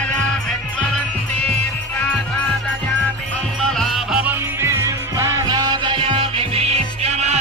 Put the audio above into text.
మంగళా భవంతీం.